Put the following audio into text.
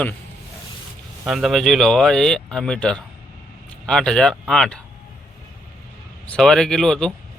અને તમે જોઈ લો, હવે એ આ મીટર 8008. સવારે કેટલું હતું?